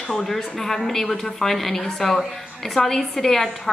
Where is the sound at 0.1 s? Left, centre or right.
Centre.